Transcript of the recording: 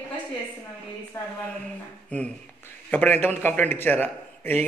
Request చేస్తున్నాం ఈ sir వాళ్ళ మీద. ఎప్పుడైనా ఇంతకుముందు కంప్లైంట్ ఇచ్చారా? ఏ?